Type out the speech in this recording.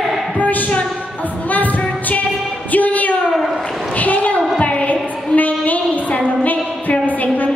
Version of MasterChef Junior. Hello parents, my name is Salome from second.